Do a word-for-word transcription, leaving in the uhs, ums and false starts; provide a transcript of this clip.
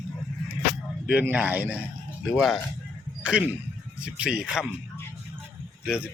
เดือนหงายนะ หรือว่า ขึ้น สิบสี่ค่ำ เดือน